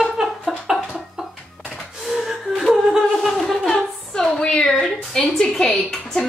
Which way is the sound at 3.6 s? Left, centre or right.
Centre.